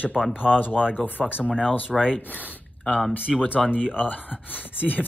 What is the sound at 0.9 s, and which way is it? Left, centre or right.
Speech, left.